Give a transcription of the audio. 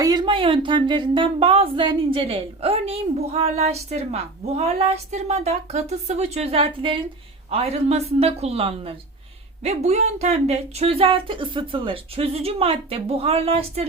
Ayırma yöntemlerinden bazılarını inceleyelim. Örneğin buharlaştırma. Buharlaştırma da katı sıvı çözeltilerin ayrılmasında kullanılır. Ve bu yöntemde çözelti ısıtılır. Çözücü madde buharlaştırılır.